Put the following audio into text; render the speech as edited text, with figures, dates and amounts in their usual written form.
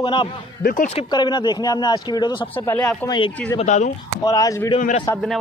ना बिल्कुल स्किप करे बिना देखने आपने आज की वीडियो। तो सबसे पहले आपको मैं एक चीज़ बता दूं, और आज वीडियो में मेरा साथ देने।